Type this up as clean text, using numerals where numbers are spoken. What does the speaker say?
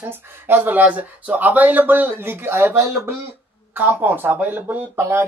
As well as so available compounds, available palladium.